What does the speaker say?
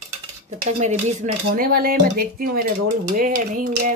तब तक मेरे 20 मिनट होने वाले हैं। मैं देखती हूँ मेरे रोल हुए हैं नहीं हुए हैं।